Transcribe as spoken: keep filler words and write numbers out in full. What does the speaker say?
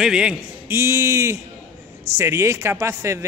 Muy bien. ¿Y seríais capaces de